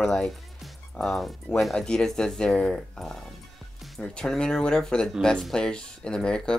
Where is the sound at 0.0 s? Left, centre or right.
Centre.